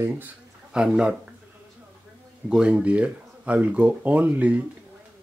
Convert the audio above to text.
Things. I'm not going there. I will go only.